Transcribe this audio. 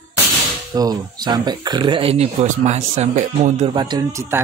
Tuh sampai gerak ini bos mas, sampai mundur padahal.